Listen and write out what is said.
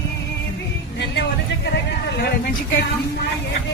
ಮೆಣಸಿನ್ಕಾಯಿ.